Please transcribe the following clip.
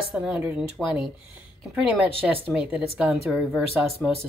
Less than 120. You can pretty much estimate that it's gone through a reverse osmosis.